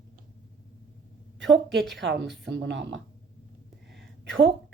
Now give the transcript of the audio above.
Çok geç kalmışsın buna ama. Çok.